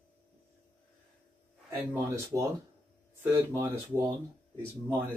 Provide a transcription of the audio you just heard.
N minus 1. Third minus 1 is minus.